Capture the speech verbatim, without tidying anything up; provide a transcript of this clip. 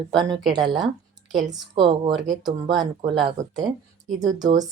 ಸ್ವಲ್ಪನೂ ಕೆಡಲ್ಲ. ಕೆಲ್ಸಕ್ಕೆ ಹೋಗೋರಿಗೆ ತುಂಬ ಅನುಕೂಲ ಆಗುತ್ತೆ ಇದು ದೋಸೆ.